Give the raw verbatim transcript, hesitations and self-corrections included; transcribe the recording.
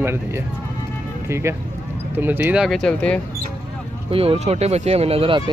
मर्ज़ी है, ठीक है। तो मज़ीद आगे चलते हैं, कोई और छोटे बच्चे हमें नज़र आते हैं।